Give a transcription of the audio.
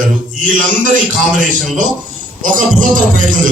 వీళ్ళందరి కాంబినేషన్ లో ఒక బృహత్తర ప్రయత్నం.